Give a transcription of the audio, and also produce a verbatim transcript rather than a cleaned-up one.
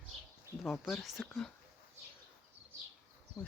Два персика. Ось.